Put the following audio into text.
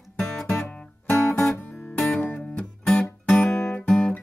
(no speech)